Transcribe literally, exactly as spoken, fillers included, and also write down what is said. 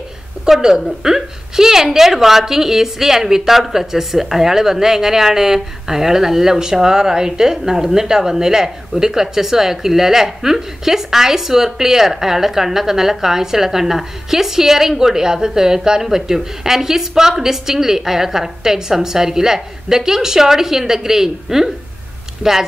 കൊണ്ടുവന്നു. He entered walking easily and without crutches. അയാൾ വന്ന് എങ്ങനെയാണ്? അയാൾ നല്ല ഉഷാറായിട്ട് നടന്നിട്ടാ വന്നല്ലേ, ഒരു ക്രച്ചസും അയാൾക്കില്ല അല്ലേ. His eyes were clear. അയാളുടെ കണ്ണൊക്കെ നല്ല കാഴ്ചയുള്ള കണ്ണാ. His hearing good. അയാൾക്ക് കേൾക്കാനും പറ്റും. And he spoke distinctly. അയാൾ കറക്റ്റായിട്ട് സംസാരിക്കും അല്ലേ. The king showed him the grain. Raja.